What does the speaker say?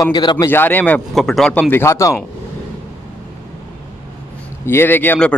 Pump की तरफ में जा रहे हैं, मैं आपको पेट्रोल पंप दिखाता हूँ। ये देखिए हम लोग।